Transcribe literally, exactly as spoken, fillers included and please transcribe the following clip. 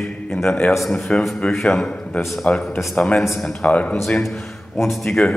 In den ersten fünf Büchern des Alten Testaments enthalten sind und die gehören.